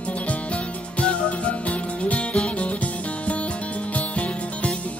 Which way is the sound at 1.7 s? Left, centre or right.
Left.